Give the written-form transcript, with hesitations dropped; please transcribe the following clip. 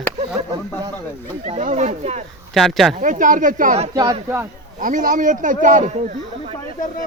4-4. ए, 4 दे, 4 4 4. आम्ही येत नाही, 4.